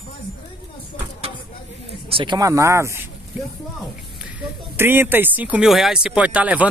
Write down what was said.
Isso aqui é uma nave. 35 mil reais você pode estar levando.